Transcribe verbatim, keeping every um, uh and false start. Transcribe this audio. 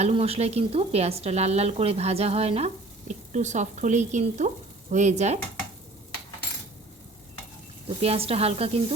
আলু মশলায় কিন্তু পেঁয়াজটা লাল লাল করে ভাজা হয় না, একটু সফট হলেই কিন্তু হয়ে যায়। তো পেঁয়াজটা হালকা কিন্তু।